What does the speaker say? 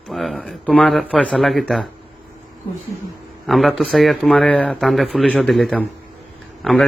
তোমার ফয়সালা কিতা? আমরা তো চাইয়া তোমারে তানরে পুলিশও দিলিতাম। আমরা।